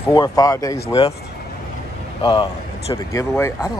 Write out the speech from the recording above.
4 or 5 days left until the giveaway. I don't.